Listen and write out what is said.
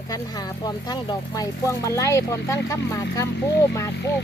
ขันหาพร้อมทั้งดอกไม้พวงมาลัยพร้อมทั้งคำหมากคำผู้หมากผู้